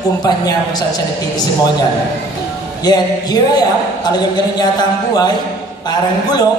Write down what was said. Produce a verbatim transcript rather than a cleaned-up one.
Kumpanya kung saan siya nagtitestimonial. Yet, here I am, talagang ganun yata ang buhay, parang gulong.